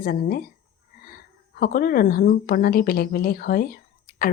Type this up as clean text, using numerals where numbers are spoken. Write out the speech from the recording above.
জানেনে? সকলো ৰন্ধন প্ৰণালী বেলেগ বেলেগ হয়।